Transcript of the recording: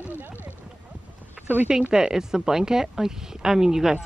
So we think that it's the blanket. You guys